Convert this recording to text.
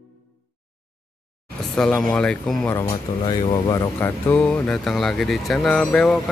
Assalamualaikum warahmatullahi wabarakatuh. Datang lagi di channel Bewok.